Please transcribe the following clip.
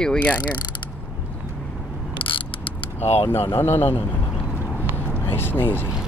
See what we got here. Oh, no, no, no, no, no, no, no. Nice and easy.